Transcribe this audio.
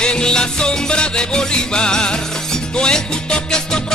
En la sombra de Bolívar, no es justo que esto.